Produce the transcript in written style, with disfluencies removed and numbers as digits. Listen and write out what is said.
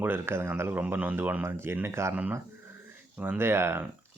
கூட இருக்காதுங்க. அந்தளவுக்கு ரொம்ப நொந்து போன மாதிரி இருந்துச்சு. என்ன காரணம்னா வந்து.